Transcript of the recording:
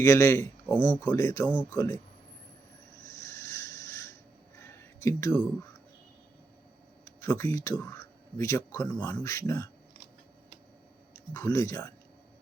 গেলে, অমুক হলে, তমুক হলে। কিন্তু প্রকৃত বিচক্ষণ মানুষ না ভুলে যান।